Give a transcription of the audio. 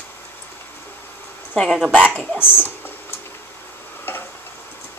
So I gotta go back, I guess.